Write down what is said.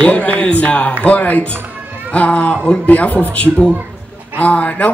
Amen. All right. On behalf of Chipo,